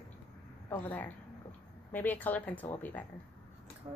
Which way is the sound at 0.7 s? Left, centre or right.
Centre.